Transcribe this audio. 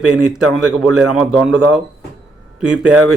পেয়ে নিত্যানন্দকে বললেন, আমার দণ্ড দাও, তুমি প্রেমাবেশে।